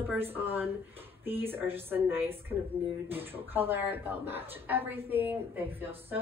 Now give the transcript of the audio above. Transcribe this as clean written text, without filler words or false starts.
Slippers on. These are just a nice kind of nude neutral color. They'll match everything. They feel so